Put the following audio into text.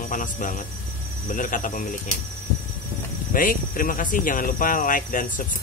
Panas banget. Bener kata pemiliknya. Baik, terima kasih. Jangan lupa like dan subscribe.